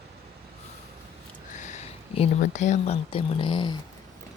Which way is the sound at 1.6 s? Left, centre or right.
Left.